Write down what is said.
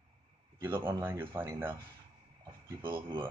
If you look online, you'll find enough of people who